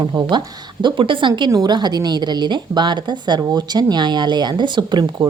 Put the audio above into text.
ಹೋಗುವ. ಅದು ಪುಟ ಸಂಖ್ಯೆ 115ರಲ್ಲಿದೆ. ಭಾರತ ಸರ್ವೋಚ್ಚ ನ್ಯಾಯಾಲಯ ಅಂದರೆ ಸುಪ್ರೀಂ ಕೋರ್ಟ್.